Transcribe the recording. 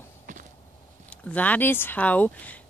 That is how